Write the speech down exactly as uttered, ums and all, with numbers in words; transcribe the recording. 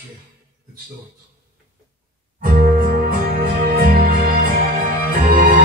Yeah, let's do it.